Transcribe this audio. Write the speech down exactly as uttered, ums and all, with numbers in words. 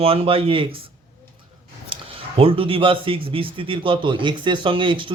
One by x whole to the power six বিস্তৃতির কত? এক্সের সঙ্গে এক্স টু।